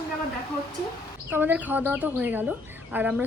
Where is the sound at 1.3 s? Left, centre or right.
Centre.